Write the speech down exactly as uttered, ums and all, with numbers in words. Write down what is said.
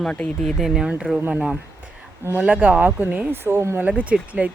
అనమాట. ఇది ఇదేని ఏమంటారు, మన ములగ ఆకుని. సో ములగ చెట్లు అయితే.